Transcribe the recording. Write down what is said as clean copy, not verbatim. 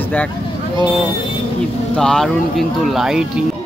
দেখো কি দারুণ কিন্তু লাইটিং।